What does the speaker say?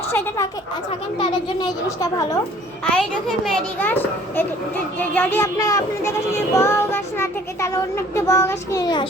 রাজশাহীতে থাকেন তাদের জন্য এই জিনিসটা ভালো। আর এই দেখেন মেরি গাছ, যদি আপনাদের কাছে যদি বড় গাছ না থাকে তাহলে অন্য একটা বড় গাছ কিনে নিয়ে।